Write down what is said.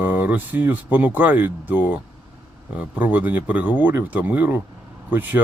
Росію спонукають до проведення переговорів та миру, хоча.